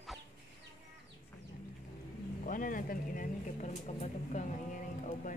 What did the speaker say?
Kuan na natin inani kay para makabalog ka nga iya ning kauban.